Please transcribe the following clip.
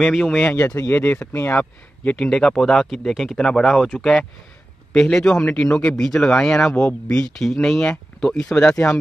भी हुए हैं। जैसे ये देख सकते हैं आप, ये टिंडे का पौधा देखें कितना बड़ा हो चुका है। पहले जो हमने टिंडों के बीज लगाए हैं ना, वो बीज ठीक नहीं है, तो इस वजह से हम।